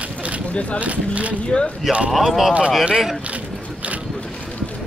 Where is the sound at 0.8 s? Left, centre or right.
Right.